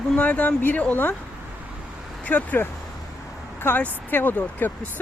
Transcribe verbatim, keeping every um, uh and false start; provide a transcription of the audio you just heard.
Bunlardan biri olan köprü. Kars Theodor Köprüsü.